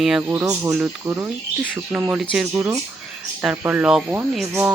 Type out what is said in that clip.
গুঁড়ো, হলুদ গুঁড়ো, একটু শুকনো মরিচের গুঁড়ো, তারপর লবণ এবং